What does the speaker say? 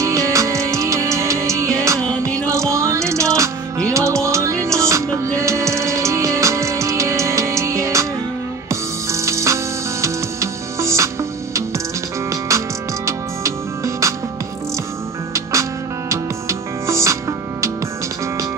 Yeah. Need a one and on, need a one and on, yeah.